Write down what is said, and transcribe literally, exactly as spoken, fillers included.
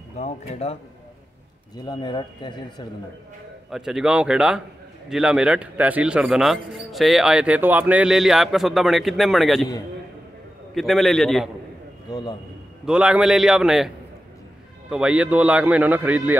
गांव खेड़ा, जिला मेरठ, तहसील सरधना। अच्छा जी, गांव खेड़ा, जिला मेरठ, तहसील सरधना से आए थे। तो आपने ले लिया, आपका सौदा बन गया। कितने में बन गया जी? कितने में ले लिया जी? दो लाख। दो लाख में ले लिया आपने। तो भाई ये दो लाख में इन्होंने खरीद लिया।